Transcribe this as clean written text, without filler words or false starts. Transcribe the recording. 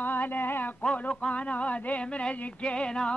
Le qol û qanadê min e ji kêna.